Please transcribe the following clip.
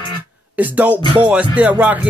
It's Dope Boy still rocking.